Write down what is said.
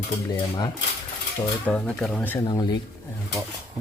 Problema. So ito, nagkaroon siya ng leak. Ayan po.